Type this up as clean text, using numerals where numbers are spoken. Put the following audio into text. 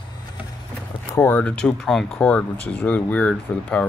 A cord, a two-prong cord, which is really weird for the power